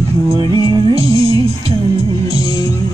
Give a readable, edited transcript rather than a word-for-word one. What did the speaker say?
വഴിയൊഴുകി.